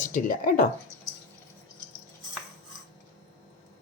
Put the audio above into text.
വെച്ചിട്ടില്ല കേട്ടോ.